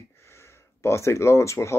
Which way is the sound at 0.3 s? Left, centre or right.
Left.